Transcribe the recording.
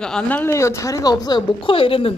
안 할래요. 자리가 없어요. 못 커요 이랬는데.